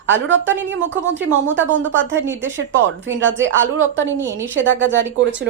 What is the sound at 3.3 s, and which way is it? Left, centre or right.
Speech, centre.